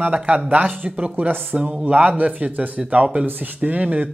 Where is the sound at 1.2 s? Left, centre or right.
Right.